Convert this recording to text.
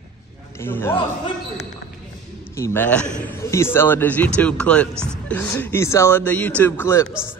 Damn. He mad. He's selling his YouTube clips. He's selling the YouTube clips.